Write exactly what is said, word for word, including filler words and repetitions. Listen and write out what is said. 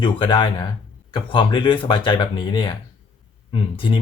อยู่ก็ได้นะ กับความเรื่อยๆสบายใจแบบนี้เนี่ย อืมทีนี้